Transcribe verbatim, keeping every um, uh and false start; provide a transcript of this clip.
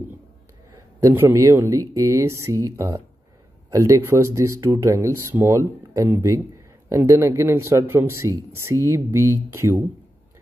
Then from A only, A C R. I'll take first these two triangles, small and big, and then again I'll start from C, C B Q.